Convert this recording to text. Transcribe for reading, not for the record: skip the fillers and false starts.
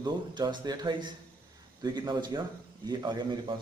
2 4 से 28, तो ये कितना बच गया, ये आ गया मेरे पास।